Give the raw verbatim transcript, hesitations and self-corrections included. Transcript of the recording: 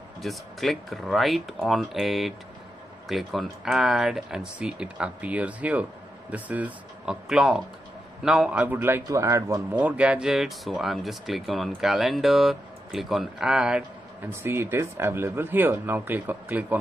Just click right on it, click on add, and see it appears here. This is a clock. Now I would like to add one more gadget, so I'm just clicking on calendar, click on add, and see it is available here. Now click, click on